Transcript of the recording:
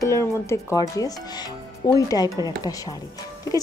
মধ্যে গর্জিয়াস, ওই টাইপের একটা শাড়ি, ঠিক আছে।